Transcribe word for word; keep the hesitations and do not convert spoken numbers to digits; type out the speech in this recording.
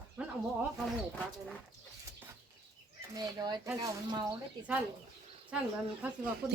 มันเอาบ่ออกเขาเมื่อยปักอันนี้ แม่ดอยแต่เก่ามันเมาได้ติด ฉันฉันมันเขาสิว่าคน